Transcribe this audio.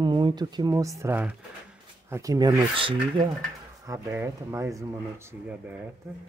Muito o que mostrar. Aqui minha notília aberta, mais uma notília aberta.